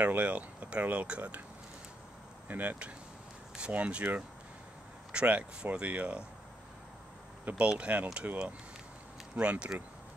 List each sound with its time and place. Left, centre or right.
0.0 s speech: right
2.4 s speech: right
7.4 s speech: right
9.3 s speech: right